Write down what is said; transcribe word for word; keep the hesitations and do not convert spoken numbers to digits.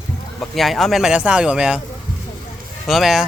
บักใหญ่เอ้าแม่นใหม่ละเศร้าอยู่บ่แม่ เฮ้อแม่